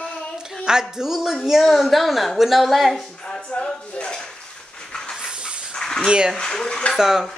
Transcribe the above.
I do look young, don't I? With no lashes. I told you that. Yeah. So.